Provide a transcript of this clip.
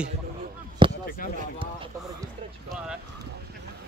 Pěkná myšlenka.